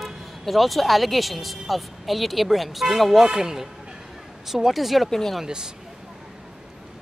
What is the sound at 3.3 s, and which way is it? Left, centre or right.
Speech, centre.